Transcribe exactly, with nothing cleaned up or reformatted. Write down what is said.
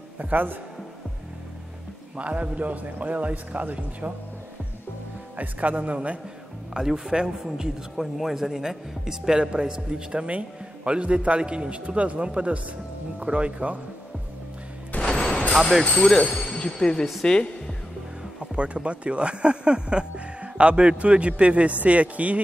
Da casa. Maravilhosa, né? Olha lá a escada, gente, ó. A escada não, né? Ali o ferro fundido, os corrimões ali, né? Espera para split também. Olha os detalhes aqui, gente. Todas as lâmpadas em croica, ó. Abertura de P V C. A porta bateu lá. Abertura de P V C aqui, gente.